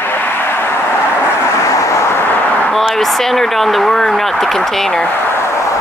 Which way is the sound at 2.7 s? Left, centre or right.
Centre.